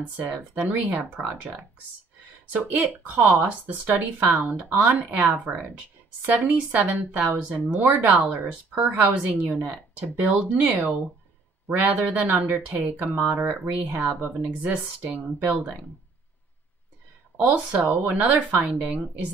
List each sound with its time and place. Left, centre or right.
0.0 s speech: right
17.4 s speech: right